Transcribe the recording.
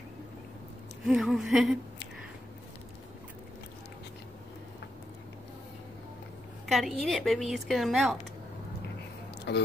No, man. Gotta eat it, baby. It's gonna melt.